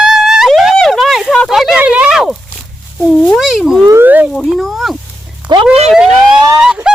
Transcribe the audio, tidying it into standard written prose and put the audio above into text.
น้อยพ่อกบใหญ่แล้ว อุ้ยหมูพี่น้อง กบใหญ่พี่น้อง